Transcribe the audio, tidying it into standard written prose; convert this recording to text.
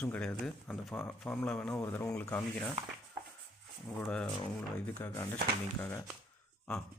கிடையாது. அந்த ஃபார்முலா வேணால் ஒரு தடவை உங்களுக்கு காமிக்கிறேன், உங்களோட இதுக்காக, அண்டர்ஸ்டாண்டிங்காக.